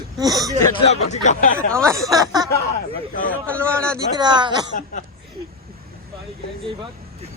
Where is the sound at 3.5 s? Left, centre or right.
Centre.